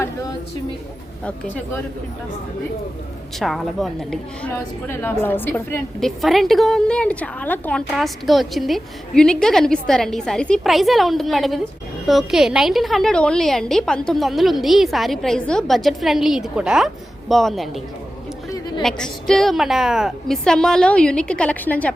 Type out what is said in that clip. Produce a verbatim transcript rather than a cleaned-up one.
పళ్ళు వచ్చి మీకు ఓకే చెగోరు ప్రింట్ వస్తుంది. చాలా బాగుందండి. బ్లౌజ్ కూడా ఎలా బ్లౌజ్ కూడా డిఫరెంట్. డిఫరెంట్గా ఉంది అండ్ చాలా కాంట్రాస్ట్గా వచ్చింది. యూనిక్గా కనిపిస్తారండి ఈ సారీస్. ఈ ప్రైస్ ఎలా ఉంటుంది మేడం ఇది? Okay, nineteen hundred only అండి. పంతొమ్మిది వందలు ఉంది ఈ sorry price. Budget friendly, ఇది కూడా బాగుందండి. ఇప్పుడు ఇది నెక్స్ట్ మన మిస్సమ్మలో యూనిక్ కలెక్షన్ అని.